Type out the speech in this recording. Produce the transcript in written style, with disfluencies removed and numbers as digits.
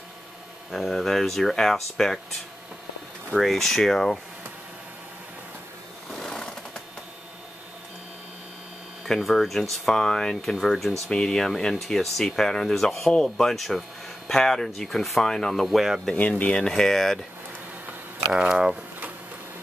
There's your aspect ratio. Convergence fine, convergence medium, NTSC pattern. There's a whole bunch of patterns you can find on the web. The Indian head.